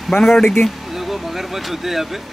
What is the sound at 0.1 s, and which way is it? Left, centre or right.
Speech, left.